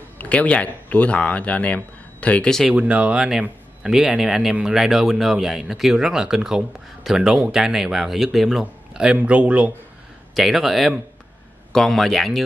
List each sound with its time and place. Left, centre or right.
0.2 s speech: centre
2.7 s speech: centre
10.3 s speech: centre